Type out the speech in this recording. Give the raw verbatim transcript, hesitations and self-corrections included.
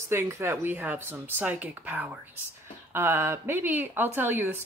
Think that we have some psychic powers. Uh, maybe I'll tell you this.